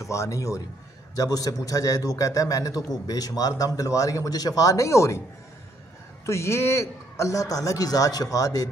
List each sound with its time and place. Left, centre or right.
0.0 s a man's voice: left
6.2 s a man's voice: left